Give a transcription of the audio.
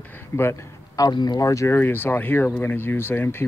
But out in the larger areas out here, we're going to use a MP.